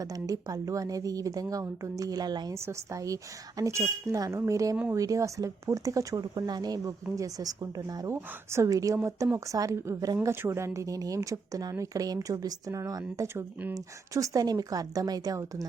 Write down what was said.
కదండి, పళ్ళు అనేది ఈ విధంగా ఉంటుంది, ఇలా లైన్స్ వస్తాయి అని చెప్తున్నాను. మీరేమో వీడియో అసలు పూర్తిగా చూడకుండానే బుకింగ్ చేసేసుకుంటున్నారు. సో వీడియో మొత్తం ఒకసారి వివరంగా చూడండి, నేను ఏం చెప్తున్నాను, ఇక్కడ ఏం చూపిస్తున్నాను అంతా చూస్తేనే మీకు అర్థమైతే అవుతుంది.